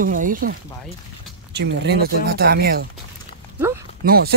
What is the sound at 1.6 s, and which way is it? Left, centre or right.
Speech, right.